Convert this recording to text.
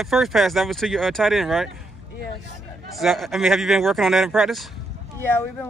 First pass, that was to your tight end, right? Yes. So, I mean, have you been working on that in practice? Yeah, we've been.